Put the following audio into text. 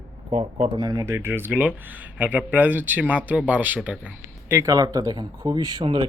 কটনের মধ্যে এই ড্রেসগুলো। একটা প্রাইস নিচ্ছি মাত্র 1200 টাকা। এই কালারটা দেখেন, খুবই সুন্দর।